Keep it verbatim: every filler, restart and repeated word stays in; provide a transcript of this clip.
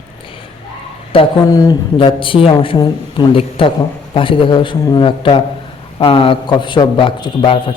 তো এখন যাচ্ছি, আমার সঙ্গে তোমরা দেখতে থাকো। পাশে দেখা সুন্দর একটা কফি শপ বা কিছু বার।